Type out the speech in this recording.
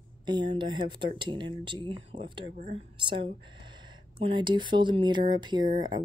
And I have 13 energy left over. So when I do fill the meter up here, I